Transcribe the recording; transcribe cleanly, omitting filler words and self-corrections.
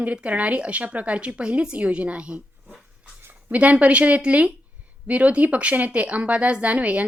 केंद्रित करणारी अशा प्रकारची पहिलीच योजना आहे. विधान परिषदेतली विरोधी पक्षनेते अंबादास दानवे.